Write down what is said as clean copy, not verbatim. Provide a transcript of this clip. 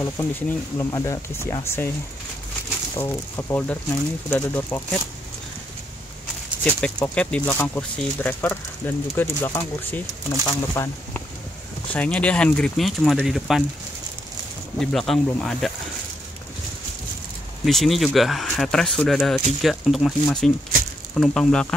Walaupun di sini belum ada kisi AC atau cup holder. Nah, ini sudah ada door pocket, seat back pocket di belakang kursi driver dan juga di belakang kursi penumpang depan. Sayangnya dia hand gripnya cuma ada di depan, di belakang belum ada. Di sini juga headrest sudah ada 3 untuk masing-masing penumpang belakang.